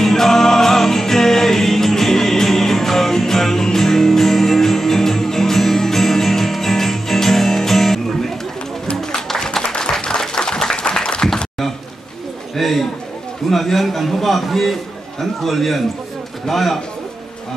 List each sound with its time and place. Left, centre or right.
0.0 s music: centre
9.6 s applause: left
12.5 s a sound: centre
13.5 s a man's voice: centre